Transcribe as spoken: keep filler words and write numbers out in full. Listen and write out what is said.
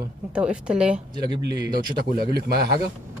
انت وقفت ليه؟ انزل أجيب لي سندوتشات اكلها، أجيب لك معايا حاجة؟